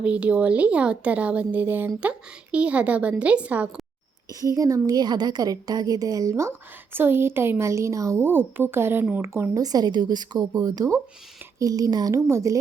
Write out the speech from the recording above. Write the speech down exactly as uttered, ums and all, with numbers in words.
ವಿಡಿಯೋಲ್ಲಿ ಯಾವ ಥರ ಬಂದಿದೆ ಅಂತ. ಈ ಹದ ಬಂದರೆ ಸಾಕು. ಈಗ ನಮಗೆ ಹದ ಕರೆಕ್ಟಾಗಿದೆ ಅಲ್ವಾ? ಸೊ ಈ ಟೈಮಲ್ಲಿ ನಾವು ಉಪ್ಪು ಖಾರ ನೋಡಿಕೊಂಡು ಸರಿದೂಗಿಸ್ಕೋಬೋದು. ಇಲ್ಲಿ ನಾನು ಮೊದಲೇ.